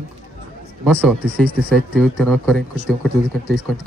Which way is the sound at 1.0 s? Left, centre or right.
Centre.